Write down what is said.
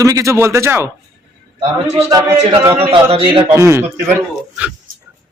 তুমি কিছু বলতে চাও? আমরা চেষ্টা করছি এটা যত তাড়াতাড়ি এটা কমপ্লিট করতে পারি।